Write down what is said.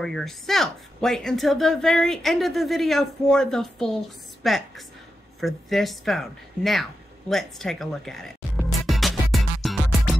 Yourself. Wait until the very end of the video for the full specs for this phone. Now, let's take a look at it.